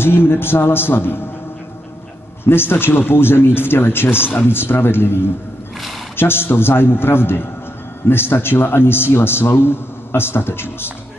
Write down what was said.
Řím nepřála slabým. Nestačilo pouze mít v těle čest a být spravedlivým. Často v zájmu pravdy nestačila ani síla svalů a statečnost.